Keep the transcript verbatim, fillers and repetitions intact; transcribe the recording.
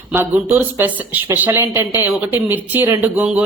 మా గుంటూరు స్పెషల్ ఏంటంటే ఒకటి మిర్చి, రెండు గోంగూర.